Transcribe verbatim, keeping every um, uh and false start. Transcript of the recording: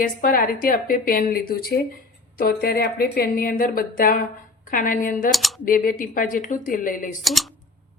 Gas પર આ રીતે આપણે પેન લીધું છે. તો અત્યારે આપણે પેનની અંદર બધા ખાનાની અંદર બે બે ટીપા જેટલું તેલ લઈ લઈશું.